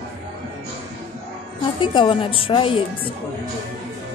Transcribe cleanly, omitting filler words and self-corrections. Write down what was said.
I think I wanna try it.